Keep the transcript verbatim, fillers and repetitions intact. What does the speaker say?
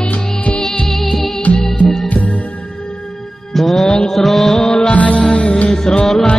បងស្រឡាញ់ស្រឡាញ់។